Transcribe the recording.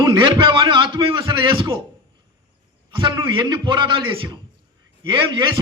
నువ్వు నేర్పేవాని ఆత్మవిమర్శన చేసుకో. అసలు నువ్వు ఎన్ని పోరాటాలు చేసినావు, ఏం చేసి?